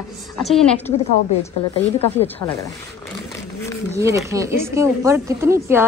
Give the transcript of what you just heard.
अच्छा ये नेक्स्ट भी दिखाओ, बेज कलर का, ये भी काफ़ी अच्छा लग रहा है। ये देखें इसके ऊपर कितनी प्यारी।